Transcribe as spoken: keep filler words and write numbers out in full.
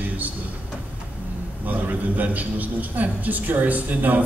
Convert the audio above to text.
Is the mother of invention, isn't it? Eh, just curious, didn't know.